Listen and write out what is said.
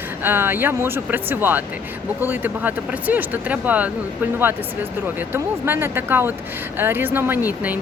Я можу працювати. Бо коли ти багато працюєш, то треба, ну, пильнувати своє здоров'я. Тому в мене така от різноманітна.